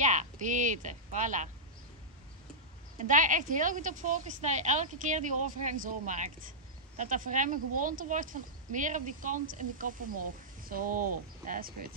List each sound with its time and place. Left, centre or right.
0.0 s speech: centre
3.0 s speech: right